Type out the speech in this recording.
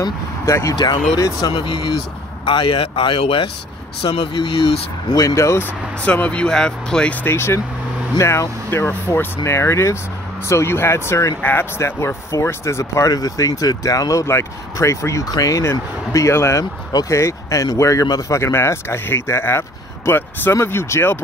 That you downloaded. Some of you use iOS. Some of you use Windows. Some of you have PlayStation. Now, there were forced narratives. So you had certain apps that were forced as a part of the thing to download, like Pray for Ukraine and BLM, okay? And Wear Your Motherfucking Mask. I hate that app. But some of you jailbroke.